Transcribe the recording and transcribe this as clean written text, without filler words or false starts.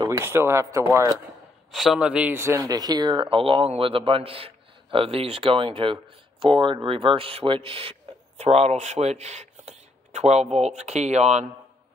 We still have to wire some of these into here, along with a bunch of these going to forward, reverse switch, throttle switch, 12 volts key on.